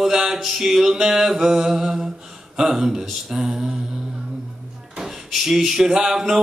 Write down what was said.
That she'll never understand. She should have no.